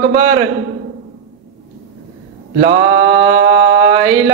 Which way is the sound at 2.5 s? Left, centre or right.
Right.